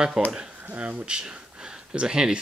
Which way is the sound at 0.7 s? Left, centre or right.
Right.